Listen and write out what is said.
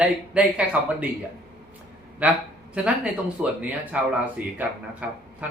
ได้แค่คำว่าดีอะนะฉะนั้นในตรงส่วนนี้ชาวราศีกันนะครับท่าน